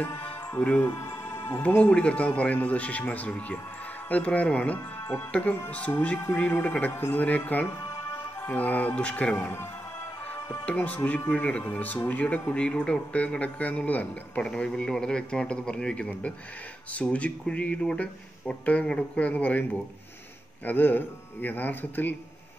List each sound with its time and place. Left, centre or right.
0.7 s music: left
1.8 s a man's voice: centre